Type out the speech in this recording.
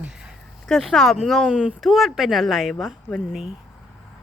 กระสอบงงทวดเป็นอะไรวะวันนี้